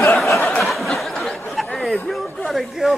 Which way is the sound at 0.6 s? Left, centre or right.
Centre.